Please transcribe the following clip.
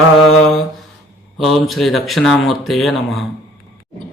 ఓం శ్రీ దక్షిణామూర్తయే నమః.